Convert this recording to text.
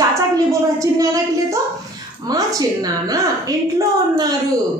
चाचा के लिए बोल रहा है, चिन्नाना के लिए तो माँ चिन्नाना ఇంట్లో ఉన్నారు।